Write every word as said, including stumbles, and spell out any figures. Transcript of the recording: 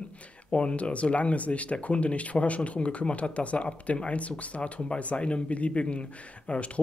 Und äh, solange sich der Kunde nicht vorher schon drum gekümmert hat, dass er ab dem Einzugsdatum bei seinem beliebigen äh, Strom